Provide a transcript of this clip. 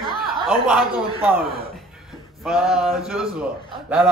أو بحطه بالطاولة. فشو اسمه؟ لا.